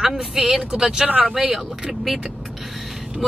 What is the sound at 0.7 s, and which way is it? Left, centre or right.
Speech, centre.